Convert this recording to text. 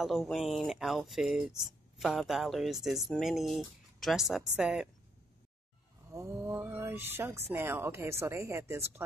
Halloween outfits, $5. This mini dress up set. Oh, shucks now. Okay, so they had this.